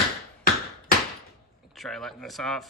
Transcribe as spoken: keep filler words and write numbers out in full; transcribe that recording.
Try letting this off.